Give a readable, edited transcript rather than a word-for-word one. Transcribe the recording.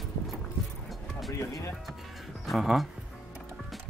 Ага.